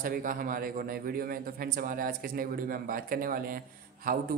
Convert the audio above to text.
सभी का हमारे एक और नए वीडियो में। तो फ्रेंड्स, हमारे आज के इस नए वीडियो में हम बात करने वाले हैं how to.